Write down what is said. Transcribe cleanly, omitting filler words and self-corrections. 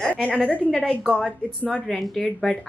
And another thing that I got, it's not rented, but